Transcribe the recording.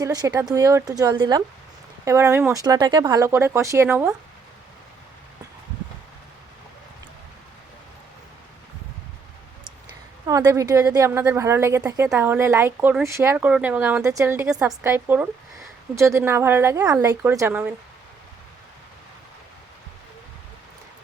সেটা ধুয়েও একটু জল দিলাম। এবার আমি মশলাটাকে ভালো করে কষিয়ে নেব। আমাদের ভিডিও যদি আপনাদের ভালো লেগে থাকে তাহলে লাইক করুন, শেয়ার করুন এবং আমাদের চ্যানেলটিকে সাবস্ক্রাইব করুন। যদি না ভালো লাগে আনলাইক করে জানাবেন।